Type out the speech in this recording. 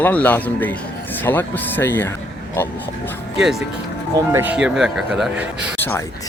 Lazım değil. Salak mısın sen ya? Allah Allah. Gezdik. 15-20 dakika kadar. Müsait.